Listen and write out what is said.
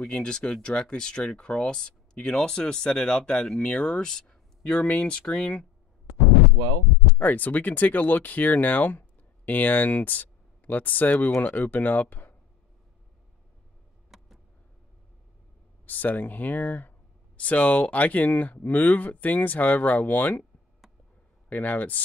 We can just go directly straight across. You can also set it up that it mirrors your main screen as well. All right, so we can take a look here now, and let's say we want to open up setting here. So I can move things however I want. I can have it